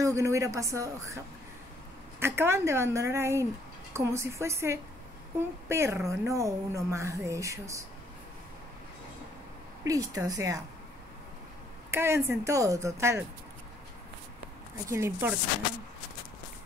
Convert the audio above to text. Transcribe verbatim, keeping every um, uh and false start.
Algo que no hubiera pasado jamás. Acaban de abandonar a Ain como si fuese un perro, no uno más de ellos. Listo, o sea, cáguense en todo, total. ¿A quién le importa, no?